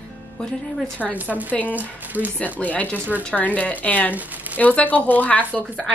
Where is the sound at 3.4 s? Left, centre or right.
Left.